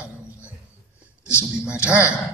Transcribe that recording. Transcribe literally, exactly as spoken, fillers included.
I was like, this will be my time.